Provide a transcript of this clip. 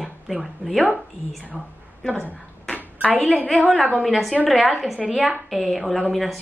Da igual, lo llevo y se acabó. No pasa nada. Ahí les dejo la combinación real que sería, o la combinación.